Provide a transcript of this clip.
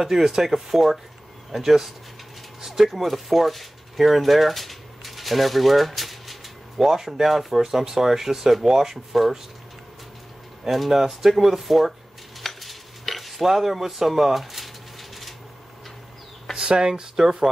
I do is take a fork and just stick them with a fork here and there and everywhere. Wash them down first. I'm sorry, I should have said wash them first. And stick them with a fork. Slather them with some Sang stir-fry.